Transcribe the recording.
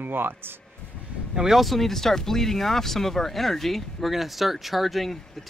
Watts. And we also need to start bleeding off some of our energy. We're going to start charging the